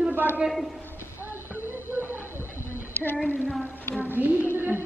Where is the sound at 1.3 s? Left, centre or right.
Right.